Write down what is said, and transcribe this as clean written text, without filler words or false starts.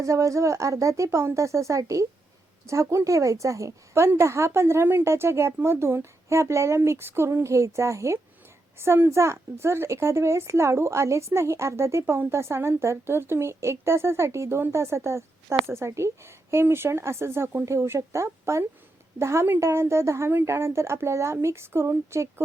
जवळजवळ अर्धा ते पाऊण तासासाठी झाकून ठेवायचं आहे. पण 10-15 मिनिटाच्या गॅपमधून हे आपल्याला मिक्स करून घ्यायचं आहे. समजा जर एखाद्या वेळेस लाडू आलेच नाही अर्धा ते पाऊण तासानंतर, तर तुम्ही 1 तासासाठी, 2 तासासाठी हे मिश्रण असं झाकून ठेवू शकता. पण 10 मिनिटानंतर 10 मिनिटानंतर आपल्याला मिक्स करून चेक.